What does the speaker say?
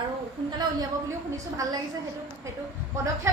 আৰু সোনকালে উলিয়াব বুলিও শুনিছোঁ, ভাল লাগিছে সেইটো পদক্ষেপ।